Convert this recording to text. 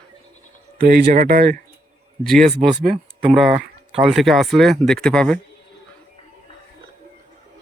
তো এই জায়গাটায় জিএস বসবে, তোমরা কাল থেকে আসলে দেখতে পাবে।